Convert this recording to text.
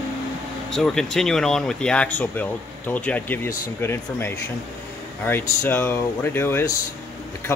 So we're continuing on with the axle build. Told you I'd give you some good information. All right, so what I do is the cup.